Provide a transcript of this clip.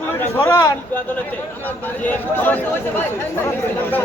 সরান। আদালতে।